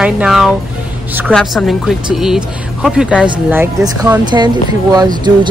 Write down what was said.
Right now, just grab something quick to eat. Hope you guys like this content. If you was, do.